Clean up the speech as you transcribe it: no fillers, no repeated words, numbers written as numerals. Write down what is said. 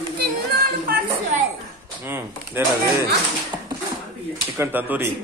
என்னது? சிக்கன் தந்தூரி.